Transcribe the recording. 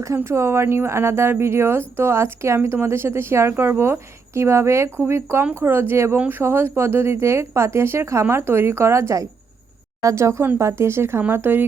Welcome to our new another videos. তো আজকে আমি তোমাদের সাথে শেয়ার করব কিভাবে খুবই কম খরচে এবং সহজ পদ্ধতিতে পাতিহাঁসের খামার তৈরি করা যায়। আর যখন পাতিহাঁসের খামার তৈরি